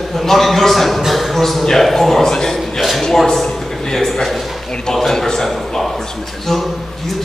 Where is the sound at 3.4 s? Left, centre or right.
Centre.